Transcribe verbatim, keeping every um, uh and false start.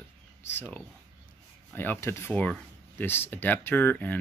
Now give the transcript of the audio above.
So I opted for this adapter and